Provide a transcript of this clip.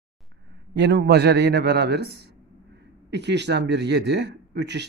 Yeni bulmacayla yine beraberiz. 2 işlem 1 7, 3